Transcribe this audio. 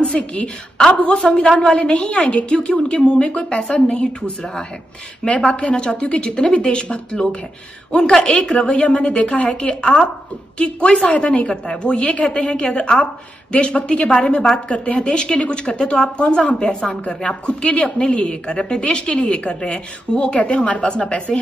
से की, अब वो संविधान वाले नहीं आएंगे क्योंकि उनके मुंह में कोई पैसा नहीं ठूस रहा है। मैं बात कहना चाहती हूँ कि जितने भी देशभक्त लोग हैं उनका एक रवैया मैंने देखा है कि आपकी कोई सहायता नहीं करता है। वो ये कहते हैं कि अगर आप देशभक्ति के बारे में बात करते हैं, देश के लिए कुछ करते हैं, तो आप कौन सा हम पे एहसान कर रहे हैं, आप खुद के लिए, अपने लिए ये कर रहे हैं, अपने देश के लिए ये कर रहे हैं। वो कहते हैं हमारे पास ना पैसे हैं।